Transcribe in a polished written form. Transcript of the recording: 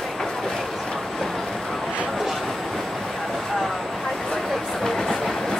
I just like.